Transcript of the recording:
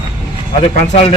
ಅದು.